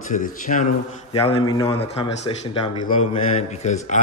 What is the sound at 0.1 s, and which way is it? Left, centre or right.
A man's voice, left.